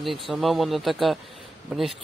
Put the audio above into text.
Сама вона така.